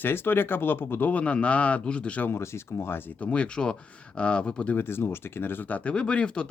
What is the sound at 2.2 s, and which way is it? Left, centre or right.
Speech, left.